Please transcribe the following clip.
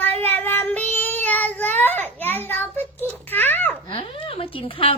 เราไปกินข้าว มากินข้าว